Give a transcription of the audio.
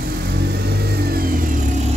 (no speech)